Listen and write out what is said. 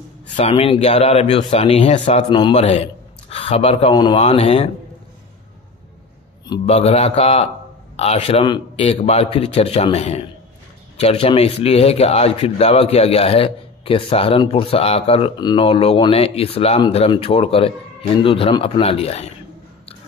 सामीन, 11 रबी उस्सानी है, 7 नवंबर है। ख़बर का उन्वान है, बघरा का आश्रम एक बार फिर चर्चा में है। चर्चा में इसलिए है कि आज फिर दावा किया गया है कि सहारनपुर से आकर 9 लोगों ने इस्लाम धर्म छोड़कर हिंदू धर्म अपना लिया है।